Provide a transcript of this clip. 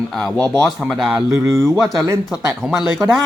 War Boss ธรรมดา หรือว่าจะเล่น stat ของมันเลยก็ได้